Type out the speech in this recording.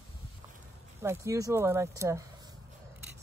Like usual, I like to